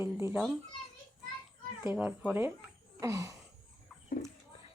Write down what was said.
দিলাম। দেওয়ার পরে।